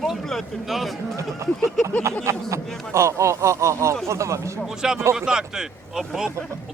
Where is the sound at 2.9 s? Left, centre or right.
Right.